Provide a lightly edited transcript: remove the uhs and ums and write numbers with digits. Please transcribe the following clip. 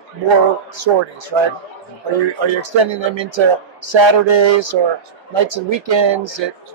More sorties, right? Are you extending them into Saturdays or nights and weekends?